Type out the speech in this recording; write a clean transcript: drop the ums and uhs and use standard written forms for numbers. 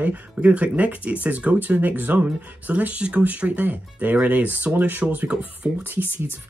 We're going to click next. It says go to the next zone, so let's just go straight there. There it is, Sauna Shores. We've got 40 seeds of